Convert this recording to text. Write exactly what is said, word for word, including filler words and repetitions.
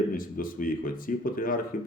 До своїх отців, патріархів.